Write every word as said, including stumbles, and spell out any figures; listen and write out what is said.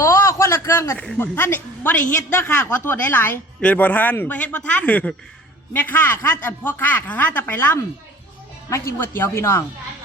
คนละเครื่องกับท่านบ่ได้เฮ็ดเด้อค่ะ ขอโทษหลาย เรียนบ่ท่าน ๆบ่เฮ็ดบ่ทัน แม่ค้าค่ะเอ่อพ่อค้าค่ะจะไปล่ำมากินก๋วยเตี๋ยวพี่น้อง